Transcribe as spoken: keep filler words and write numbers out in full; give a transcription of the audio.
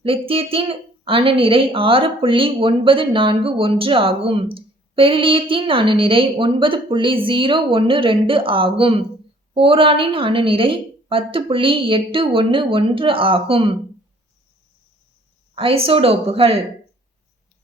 லித்தியத்தின் அணுநிறை ஆறு புள்ளி ஒன்பது நான்கு ஒன்று ஆகும். பெரிலியத்தின் அணுநிறை ஒன்பது புள்ளி ஜீரோ ஒன்று ரெண்டு ஆகும். போரானின் அணுநிறை பத்து புள்ளி எட்டு ஒன்று ஒன்று ஆகும். ஐசோடோப்புகள்.